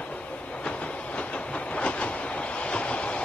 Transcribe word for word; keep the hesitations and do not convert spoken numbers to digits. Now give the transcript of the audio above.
(no speech)